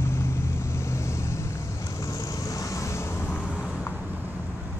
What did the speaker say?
(no speech)